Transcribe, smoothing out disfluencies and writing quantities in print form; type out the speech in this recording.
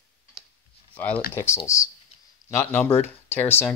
Violet Pixels. Not numbered. Tarasenko.